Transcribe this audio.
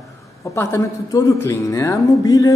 O apartamento todo clean, né? A mobília